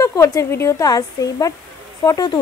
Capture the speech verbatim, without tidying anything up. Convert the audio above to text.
করছে, ভিডিও তো আসছেই, বাট ফটো।